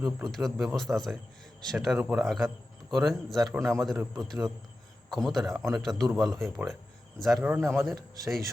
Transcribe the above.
প্রতিরোধ ব্যবস্থা আছে সেটার উপর আঘাত করে, যার কারণে আমাদের ওই প্রতিরোধ ক্ষমতাটা অনেকটা দুর্বল হয়ে পড়ে, যার কারণে আমাদের সেই।